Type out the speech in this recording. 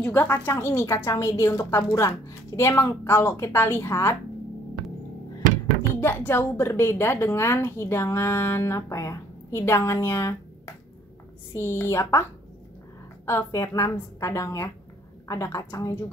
Juga kacang ini, kacang mede untuk taburan. Jadi emang kalau kita lihat tidak jauh berbeda dengan hidangan apa ya, hidangannya si apa Vietnam kadang ya, ada kacangnya juga.